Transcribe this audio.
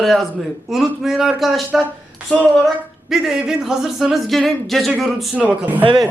Yazmayı unutmayın arkadaşlar. Son olarak bir de evin hazırsanız gelin gece görüntüsüne bakalım. Evet.